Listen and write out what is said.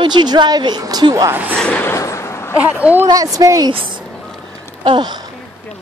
Would you drive it to us? It had all that space. Ugh.